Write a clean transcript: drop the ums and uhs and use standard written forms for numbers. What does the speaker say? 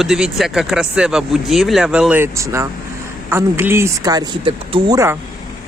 Подивіться, яка красива будівля, велична. Англійська архітектура.